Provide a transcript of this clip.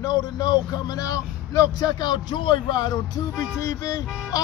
No to No coming out. Look, check out Joyride on Tubi TV.